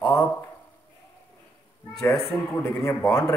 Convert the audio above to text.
आप जैसे इनको डिग्रियां बांट रहे।